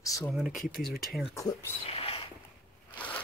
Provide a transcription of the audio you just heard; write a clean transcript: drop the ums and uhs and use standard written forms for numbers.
So I'm going to keep these retainer clips.